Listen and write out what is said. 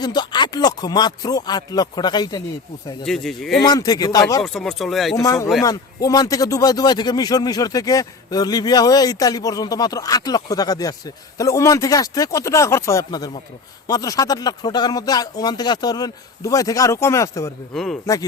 কিন্তু 8 লক্ষ, মাত্র 8 লক্ষ টাকা ইটালি পৌঁছায় গেছে। জি জি জি ওমান থেকে, তারপর দুবাই কাস্টমার চলে আইতে সব লয়া। ওমান ওমান থেকে দুবাই, দুবাই থেকে মিশর, মিশর থেকে লিবিয়া হয়ে ইতালি পর্যন্ত মাত্র 8 লক্ষ টাকা দিয়ে আসছে। তাহলে ওমান থেকে আসতে কত টাকা খরচ হয় আপনাদের? মাত্র মাত্র 7-8 লক্ষ টাকার মধ্যে ওমান থেকে আসতে পারবেন, দুবাই থেকে আরো কমে আসতে পারবে নাকি?